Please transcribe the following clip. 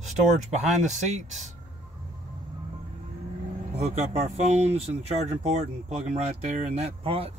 Storage behind the seats. We'll hook up our phones and the charging port and plug them right there in that pot.